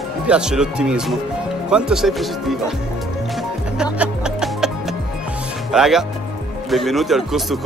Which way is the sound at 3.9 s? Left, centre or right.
Centre.